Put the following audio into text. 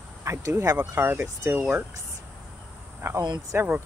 I do have a car that still works. I own several.